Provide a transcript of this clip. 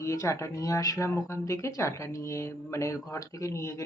গিয়ে চাটা নিয়ে আসলাম ওখান থেকে। চাটা নিয়ে মানে ঘর থেকে নিয়ে গেলে।